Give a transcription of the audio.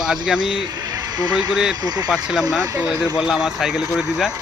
আজকে আমি টোটোয় করে টোটো পাচ্ছিলাম না, তো এদের বললাম আমার সাইকেলে করে দিয়ে যা।